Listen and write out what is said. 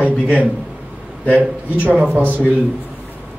I began that each one of us will.